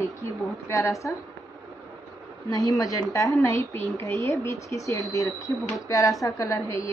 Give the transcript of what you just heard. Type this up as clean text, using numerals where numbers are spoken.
देखिए बहुत प्यारा सा, नहीं मजेंटा है नहीं पिंक है, ये बीच की शेड दे रखी है, बहुत प्यारा सा कलर है ये।